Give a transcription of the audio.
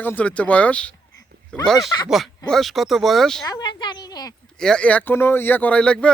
এখন চলেছে বয়স? বয়স কত বয়স? জানি না। এখনো ইয়া করাই লাগবে।